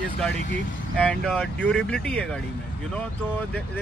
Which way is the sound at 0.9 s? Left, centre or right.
Centre.